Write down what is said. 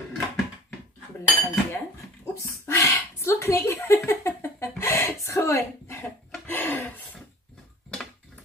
نبلعها مزيان. Oups، سلقني سخون.